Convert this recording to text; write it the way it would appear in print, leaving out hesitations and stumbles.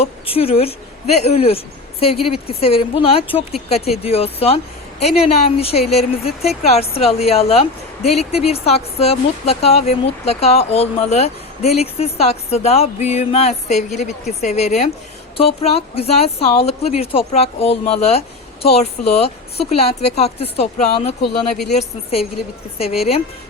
Çürür ve ölür. Sevgili bitki severim, buna çok dikkat ediyorsun. En önemli şeylerimizi tekrar sıralayalım. Delikli bir saksı mutlaka ve mutlaka olmalı. Deliksiz saksı da büyümez sevgili bitki severim. Toprak güzel, sağlıklı bir toprak olmalı. Torflu, sukulent ve kaktüs toprağını kullanabilirsin sevgili bitki severim.